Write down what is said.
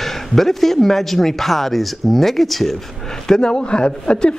But if the imaginary part is negative, then they will have a different